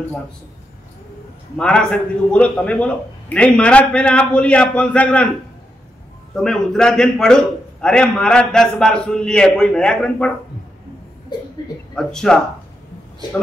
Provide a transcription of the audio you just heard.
વાંચશો. મહારાજ સાહેબ કીધું, બોલો, તમે બોલો. नहीं महाराज, पहले आप बोलिए, आप कौन सा ग्रंथ? तो मैं उत्तराध्ययन पढ़ू। अरे महाराज, 10 बार सुन लिए, कोई नया ग्रंथ पढ़ो। अच्छा। तो।